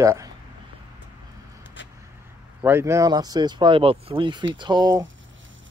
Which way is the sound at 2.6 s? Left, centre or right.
Centre.